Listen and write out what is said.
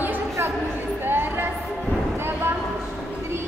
Ниже прогнулись. Раз, два, три.